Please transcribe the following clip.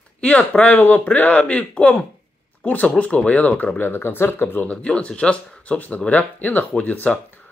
И отправил его прямиком курсом русского военного корабля на концерт Кобзона, где он сейчас, собственно говоря, и находится.